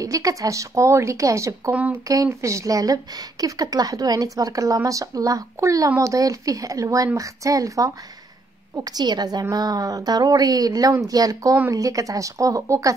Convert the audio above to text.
اللي كتعشقوا اللي كيعجبكم كاين في الجلالب. كيف كتلاحظوا يعني تبارك الله ما شاء الله كل موديل فيه ألوان مختلفة وكثيره، زعما ضروري اللون ديالكم اللي كتعشقوه.